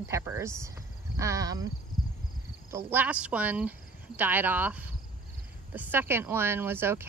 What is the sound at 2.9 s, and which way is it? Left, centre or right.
Speech, centre.